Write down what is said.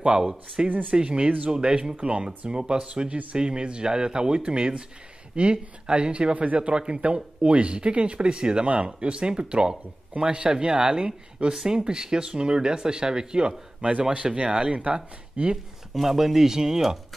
Qual? 6 em 6 meses ou 10 mil quilômetros. O meu passou de 6 meses já, já tá 8 meses. E a gente vai fazer a troca então hoje. O que que a gente precisa, mano? Eu sempre troco com uma chavinha Allen. Eu sempre esqueço o número dessa chave aqui, ó. Mas é uma chavinha Allen, tá? E uma bandejinha aí, ó.